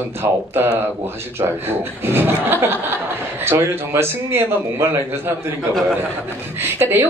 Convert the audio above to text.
다 없다고 하실 줄 알고 저희는 정말 승리에만 목말라 있는 사람들인가 봐요. 그러니까 내용.